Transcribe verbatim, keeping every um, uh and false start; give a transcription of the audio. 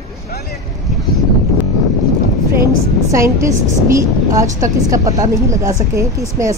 Friends, scientists भी आज तक इसका पता नहीं लगा सके हैं कि इसमें।